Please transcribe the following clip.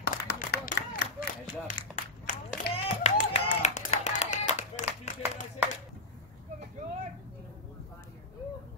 Heads up.